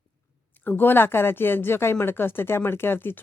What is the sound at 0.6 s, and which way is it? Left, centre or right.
Speech, left.